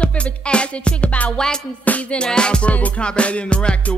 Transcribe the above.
Sulfuric acid triggered by wax MC's interaction. Verbal combat interactive.